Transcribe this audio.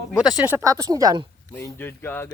Butas yung sapatos niyo dyan. Ma-injured ka agad.